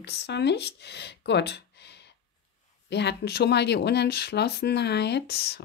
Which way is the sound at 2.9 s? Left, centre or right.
Left.